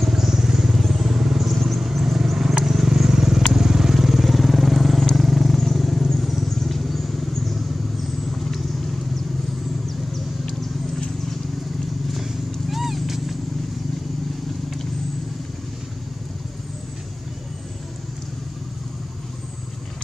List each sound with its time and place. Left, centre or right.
0.1 s vehicle: centre
0.7 s vehicle: centre
12.1 s vehicle: centre